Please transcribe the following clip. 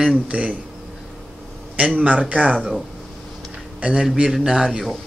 Enmarcado en el binario.